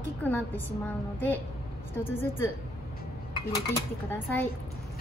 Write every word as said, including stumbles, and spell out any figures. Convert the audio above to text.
大きくなってしまうので、一つずつ入れていってください。